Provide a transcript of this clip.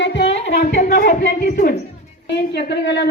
ते रामचंद्र भोसल्यांची सून. चक्री गेल्या.